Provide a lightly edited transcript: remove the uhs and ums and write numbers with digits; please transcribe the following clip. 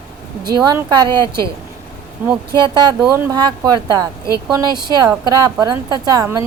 जीवनकार्याचे मुख्यतः दोन भाग पडतात. 1911 पर्यंतचा.